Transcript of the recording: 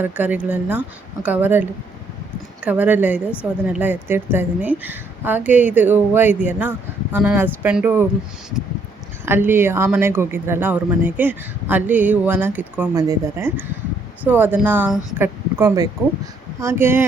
ತರಕಾರಿಗಳೆಲ್ಲ ಕವರಲ್ಲೇ ಇದೆ. ಸೊ ಅದನ್ನೆಲ್ಲ ಎತ್ತಿಡ್ತಾ ಇದ್ದೀನಿ. ಹಾಗೆ ಇದು ಹೂವು ಇದೆಯಲ್ಲ, ನನ್ನ ಹಸ್ಬೆಂಡು ಅಲ್ಲಿ ಆ ಮನೆಗೆ ಹೋಗಿದ್ರಲ್ಲ ಅವ್ರ ಮನೆಗೆ, ಅಲ್ಲಿ ಹೂವನ್ನ ಕಿತ್ಕೊಂಡು ಬಂದಿದ್ದಾರೆ. ಸೊ ಅದನ್ನು ಕಟ್ಕೊಬೇಕು. ಹಾಗೆ.